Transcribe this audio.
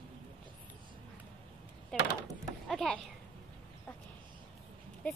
There we go. Okay. Okay. This